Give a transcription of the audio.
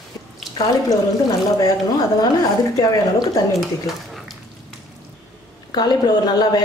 Cauliflower வந்து நல்லா வேகணும், அதனால் அதுக்கு தேவையான அளவுக்கு தண்ணி ஊற்றிக்கலாம். காலிஃப்ளவர் நல்லா